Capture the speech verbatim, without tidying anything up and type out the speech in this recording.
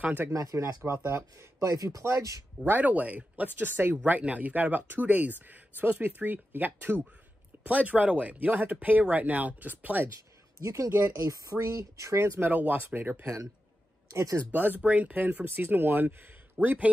Contact Matthew and ask about that. But if you pledge right away, let's just say right now, you've got about two days. It's supposed to be three, you got two. Pledge right away. You don't have to pay right now. Just pledge. You can get a free Transmetal Waspinator pin. It's his Buzzbrain pin from season one, repainted.